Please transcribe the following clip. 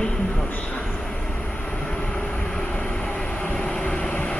Riepenhofstraße.